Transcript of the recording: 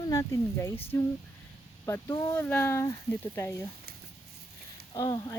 Natin guys, yung patula. Dito tayo. Oh,